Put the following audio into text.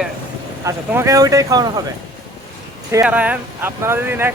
আচ্ছা, তোমাকে ওইটাই খাওয়ানো হবে। ঠিক আছে, আপনারা যদি নেক্সট।